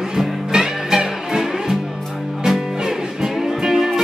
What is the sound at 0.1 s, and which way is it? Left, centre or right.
Music, centre.